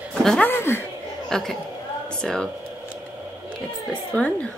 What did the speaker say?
Okay, so it's this one.